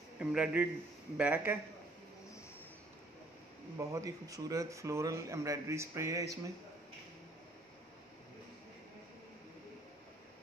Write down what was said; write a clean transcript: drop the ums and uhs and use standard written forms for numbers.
Embroidered back है, बहुत ही खूबसूरत floral embroidery spray है इसमें।